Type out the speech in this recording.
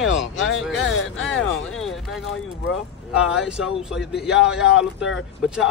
Like, god damn, yeah, back on you, bro. All right, so y'all up there, but y'all.